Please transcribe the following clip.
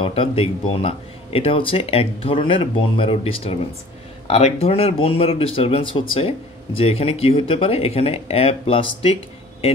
দেখব না। এটা হচ্ছে এক ধরনের bone marrow disturbance. আরেক ধরনের bone marrow disturbance হচ্ছে যে এখানে কি হতে পারে, এখানে অ্যাপ্লাস্টিক।